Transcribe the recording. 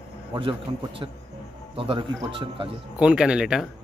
পর্যবেক্ষণ করছেন, তদারকি করছেন কাজে। কোন ক্যানেল এটা?